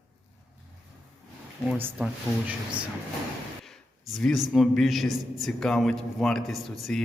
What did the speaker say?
Ось так получився. Звісно, більшість цікавить вартість цієї.